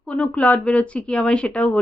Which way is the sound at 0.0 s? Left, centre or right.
Left.